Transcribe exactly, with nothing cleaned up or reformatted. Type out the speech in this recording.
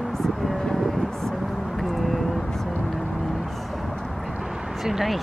Guys, so good, so nice. So nice.